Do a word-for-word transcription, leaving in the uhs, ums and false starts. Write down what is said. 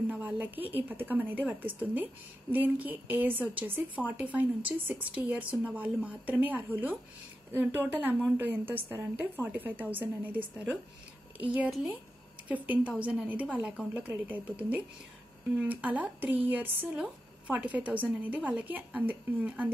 ఉన్న వాళ్ళకి ఈ పథకం అనేది వర్తిస్తుంది. దీనికి ఏజ్ వచ్చేసి ఫార్టీ ఫైవ్ నుంచి సిక్స్టీ ఇయర్స్ ఉన్న వాళ్ళు మాత్రమే అర్హులు. టోటల్ అమౌంట్ ఎంత ఇస్తారంటే forty five thousand అనేది ఇస్తారు. Yearly fifteen thousand అనేది వాళ్ళ అకౌంట్లో క్రెడిట్ అయిపోతుంది. అలా త్రీ ఇయర్స్లో forty five thousand అనేది వాళ్ళకి అంది అంది.